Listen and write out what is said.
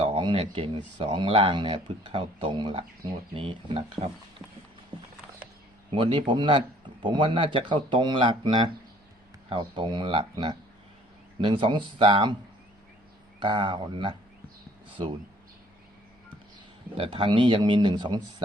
2เนี่ยเก่ง2ล่างเนี่ยเพิ่งเข้าตรงหลักงวดนี้นะครับ งวดนี้ผมว่าน่าจะเข้าตรงหลักนะ เข้าตรงหลักนะ1 2 3 9นะ0แต่ทางนี้ยังมี1 2